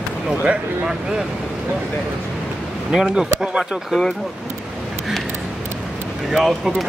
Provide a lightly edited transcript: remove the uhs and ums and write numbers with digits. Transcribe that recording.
No, back to my cousin. You gonna go fuck about your cousin? Y'all fuck with